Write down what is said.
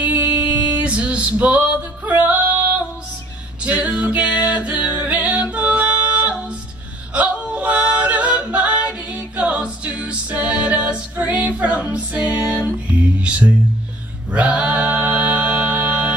Jesus bore the cross together in the lost. Oh, what a mighty cost to set us free from sin. He said, Rise.